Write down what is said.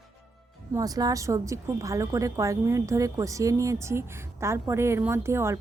মশলা আর সবজি খুব ভালো করে কয়েক মিনিট ধরে কষিয়ে নিয়েছি। তারপরে এর মধ্যে অল্প